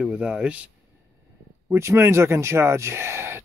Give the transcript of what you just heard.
Two of those, which means I can charge